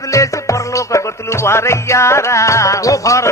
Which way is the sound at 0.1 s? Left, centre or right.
Left.